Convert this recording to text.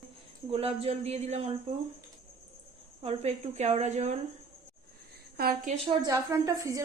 গোলাপ জল দিয়ে দিলাম অল্প অল্প একটু কেওড়া জল। আর কেশর জাফরানটা ফ্রিজের।